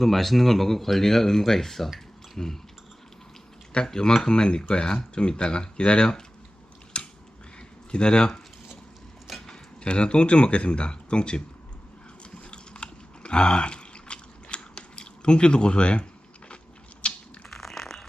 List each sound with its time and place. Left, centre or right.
0.0 s speech: centre
2.4 s speech: centre
3.8 s speech: centre
6.9 s a sound: left
7.9 s speech: left
9.5 s speech: left
12.5 s chewing: left
17.1 s a sound: centre